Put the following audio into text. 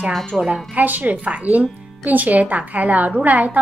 家做了开示法音，并且打开了如来道。